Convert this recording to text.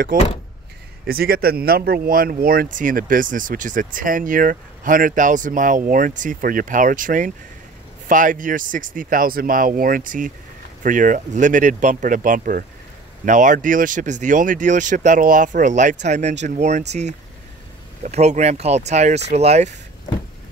Vehicle is you get the #1 warranty in the business, which is a 10-year, 100,000 mile warranty for your powertrain, 5-year, 60,000 mile warranty for your limited bumper to bumper. Now, our dealership is the only dealership that'll offer a lifetime engine warranty, a program called Tires for Life.